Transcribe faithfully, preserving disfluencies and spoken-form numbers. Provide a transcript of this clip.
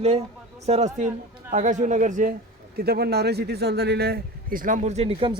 Sir असतील आगाशिवनगरचे, तिथं पण नारळ शेती चालू झालेली आहे. इस्लामपूरचे निकम.